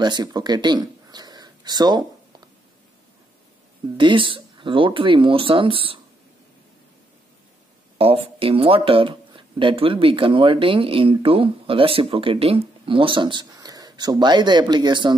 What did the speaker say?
Reciprocating. So these rotary motions of a motor that will be converting into reciprocating motions. So by the application